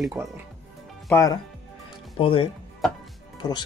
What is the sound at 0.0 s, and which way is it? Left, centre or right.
Speech, centre.